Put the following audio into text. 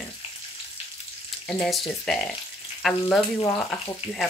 And that's just that. I love you all. I hope you have